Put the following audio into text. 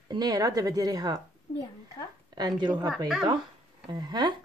Nera، دابا ديريها Bianca. نديروها بيضة. اها.